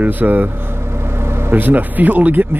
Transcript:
There's enough fuel to get me